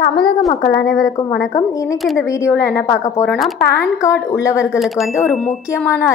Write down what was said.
தமிழக மக்கள் அனைவருக்கும் வணக்கம். இன்றைக்கி இந்த வீடியோவில் என்ன பார்க்க போகிறோன்னா, பேன் கார்டு உள்ளவர்களுக்கு வந்து ஒரு முக்கியமான